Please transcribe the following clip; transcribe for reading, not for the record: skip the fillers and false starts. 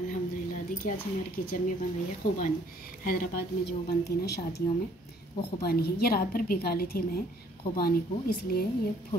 अल्हम्दुलिल्लाह। देखिए आज हमारे किचन में बन रही है खुबानी। हैदराबाद में जो बनती है ना शादियों में, वो खुबानी है। ये रात भर भिगा ली थी मैं खुबानी को, इसलिए ये फूल।